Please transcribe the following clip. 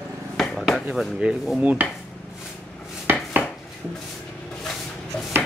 Và các cái phần ghế gỗ mun.